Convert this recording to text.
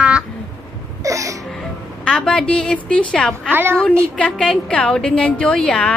Abadi Iftisham, aku nikahkan kau dengan Joya.